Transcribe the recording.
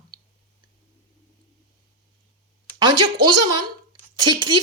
Ancak o zaman teklif.